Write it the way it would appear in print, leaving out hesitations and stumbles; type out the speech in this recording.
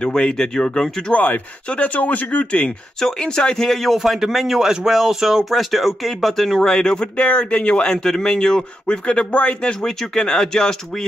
The way that you're going to drive. So that's always a good thing. So inside here you will find the menu as well. So press the OK button right over there. Then you will enter the menu. We've got the brightness, which you can adjust. We